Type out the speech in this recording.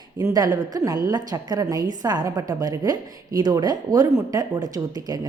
இந்த அளவுக்கு நல்லா சர்க்கரை நைஸாக அரைப்பட்ட பிறகு இதோட ஒரு முட்டை உடச்சி ஊற்றிக்கங்க.